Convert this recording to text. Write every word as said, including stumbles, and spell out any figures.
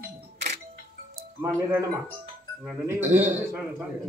అమ్మా మీరు రండమ్మా.